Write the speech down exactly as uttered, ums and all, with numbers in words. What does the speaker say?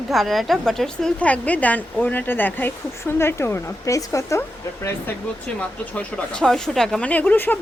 ঘাড়াটা butter silk থাকবে। দেন ওড়নাটা দেখাই, খুব সুন্দর একটা ওড়না। প্রাইস কত? এটার প্রাইস থাকবে হচ্ছে মাত্র ছয়শো টাকা। ছয়শো টাকা। মানে এগুলো সব।